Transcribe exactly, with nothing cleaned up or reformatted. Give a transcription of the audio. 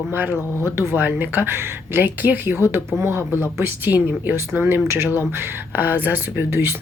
Померлого годувальника, для яких його допомога була постійним і основним джерелом засобів до існування.